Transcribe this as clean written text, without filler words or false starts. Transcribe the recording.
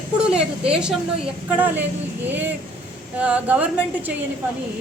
ఎప్పుడూ లేదు, దేశంలో ఎక్కడా లేదు, ఏ గవర్నమెంట్ చేయని పని.